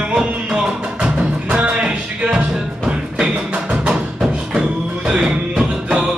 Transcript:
ܘܐܡܘ ܟܢܝܫ ܓܫܐ ܕܦܪܬܝ، ܫܬܘܕܘ ܝܡ ܚܕܘ.